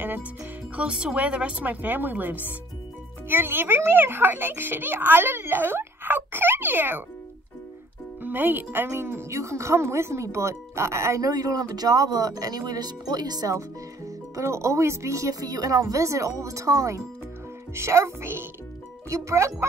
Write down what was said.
And it's close to where the rest of my family lives. You're leaving me in Heartlake City all alone? How could you? Mate, I mean, you can come with me, but I know you don't have a job or any way to support yourself. But I'll always be here for you and I'll visit all the time. Sophie, you broke my